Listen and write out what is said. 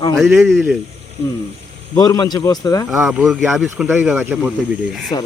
అది లేదు, ఇది లేదు. బోరు మంచిగా పోస్తుందా? బోరు గ్యాప్ ఇసుకుంటా ఇక అట్లే పోతాయి బిడ్డ ఇక. సరే.